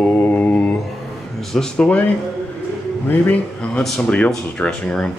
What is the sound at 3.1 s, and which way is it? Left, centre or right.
Speech, left.